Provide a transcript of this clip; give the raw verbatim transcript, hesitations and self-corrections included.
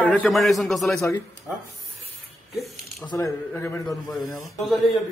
Recommendation कसैलाई छ कि? के? कसैलाई रेकमेन्ड गर्नु पऱ्यो भने अब? जसले यो।